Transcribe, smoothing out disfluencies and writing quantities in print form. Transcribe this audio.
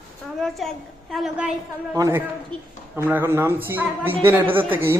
আমরা হচ্ছে, hello guys, আমরা অনেক। আমরা এখন নামছি বিগ বেনের ভেতর থেকে।